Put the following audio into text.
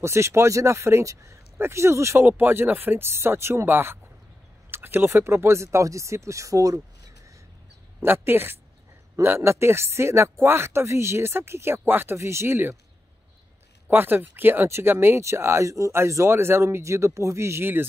Vocês podem ir na frente. Como é que Jesus falou pode ir na frente se só tinha um barco? Aquilo foi proposital, os discípulos foram. Na quarta vigília. Sabe o que é a quarta vigília? Quarta, porque antigamente as horas eram medidas por vigílias.